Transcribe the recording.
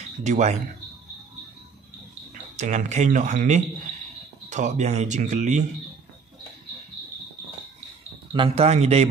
Divide. Te ngan kheiñ noh hangne, thoh biang ïa jingkylli. Nangta ngi dei.